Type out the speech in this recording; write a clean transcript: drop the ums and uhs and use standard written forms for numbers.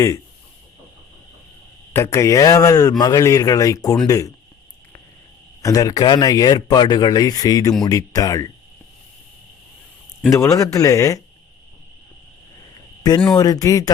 தக்க ஏவல் மகளிர்களை கொண்டு அதற்கான ஏற்பாடுகளை செய்து முடித்தாள். இந்த உலகத்திலே பெண் ஒருத்தி.